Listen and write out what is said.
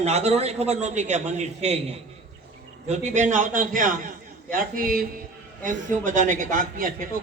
નાગરોને જ ખબર નહોતી કે આ મંદિર છે અહીંયા. જ્યોતિબેન આવતા થયા ત્યારથી એમ થયું બધાને કે કાંક અહીંયા છે તો.